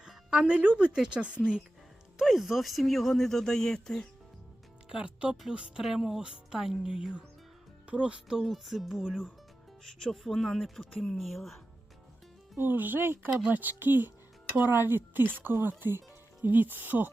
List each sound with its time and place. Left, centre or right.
0.1 s music: centre
0.4 s speech: right
2.1 s speech: centre
4.9 s speech: centre
5.8 s speech: centre
8.4 s speech: centre
12.5 s speech: right
13.0 s speech: right
13.5 s speech: right